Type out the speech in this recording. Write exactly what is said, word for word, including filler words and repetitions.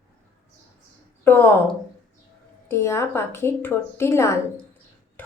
ট, টিয়া পাখির ঠোঁটটি লাল।